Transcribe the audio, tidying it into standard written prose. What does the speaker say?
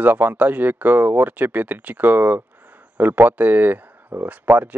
Dezavantaj e că orice pietricică îl poate sparge.